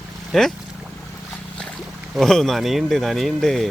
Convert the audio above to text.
ഓ നനയുണ്ട് നനയുണ്ട്.